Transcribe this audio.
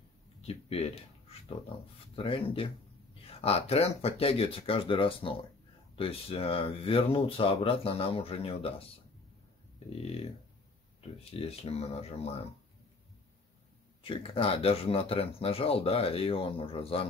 Теперь, что там в тренде? А, тренд подтягивается каждый раз новый. То есть вернуться обратно нам уже не удастся. И то есть если мы нажимаем чик, даже на тренд нажал, да, и он уже заново.